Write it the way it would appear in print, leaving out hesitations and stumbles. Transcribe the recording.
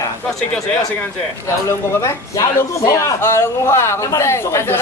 個四腳蛇，一個四眼蛇。有兩個嘅咩？有兩公婆啊！啊，兩公婆啊，咁即係。